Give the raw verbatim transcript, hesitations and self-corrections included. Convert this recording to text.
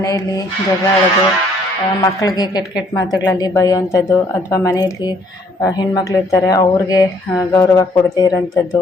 ಮನೆಯಲ್ಲಿ ಜಗಳ ಆಡೋದು, ಮಕ್ಕಳಿಗೆ ಕೆಟ್ಟ ಕೆಟ್ಟ ಮಾತುಗಳಲ್ಲಿ ಬೈಯುವಂಥದ್ದು, ಅಥವಾ ಮನೆಯಲ್ಲಿ ಹೆಣ್ಮಕ್ಳು ಇರ್ತಾರೆ, ಅವ್ರಿಗೆ ಗೌರವ ಕೊಡದೇ ಇರೋಂಥದ್ದು.